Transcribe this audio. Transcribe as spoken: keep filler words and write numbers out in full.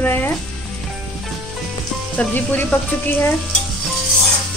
रहे हैं। सब्जी पूरी पक चुकी है।